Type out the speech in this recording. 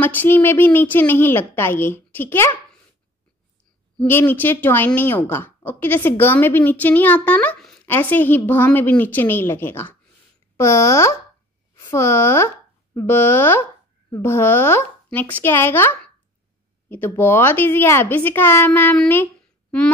मछली में भी नीचे नहीं लगता ये, ठीक है, ये नीचे ज्वाइन नहीं होगा। ओके, जैसे ग में भी नीचे नहीं आता ना, ऐसे ही भ में भी नीचे नहीं लगेगा। प, फ, ब, भ। नेक्स्ट क्या आएगा? ये तो बहुत इजी है, अभी सिखाया मैम ने। म।